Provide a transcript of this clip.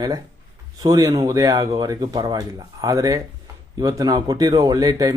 ಮೇಲೆ ಸೂರ್ಯನು ಉದಯ ಆಗುವವರೆಗೂ ಪರವಾಗಿಲ್ಲ. ಆದರೆ ಇವತ್ತು ನಾವು ಕೊಟ್ಟಿರೋ ಒಳ್ಳೆಯ ಟೈಮ್.